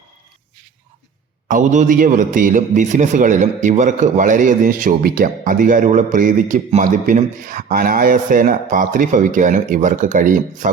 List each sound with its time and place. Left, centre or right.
1.5 s a man's voice: right